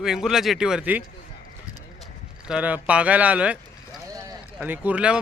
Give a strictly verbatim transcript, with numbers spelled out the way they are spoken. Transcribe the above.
वेंगुर्ला जेटीवरती. तर पागायला आलोय आणि कुर्ल्या.